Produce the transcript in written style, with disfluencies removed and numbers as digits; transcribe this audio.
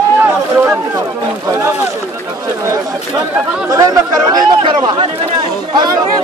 لێ مەکەرەوە، لێ مەکەرەوە.